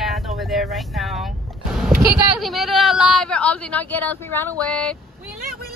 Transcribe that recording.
Over there right now. Okay guys, we made it alive. Our ops did not get us. We ran away. We lit.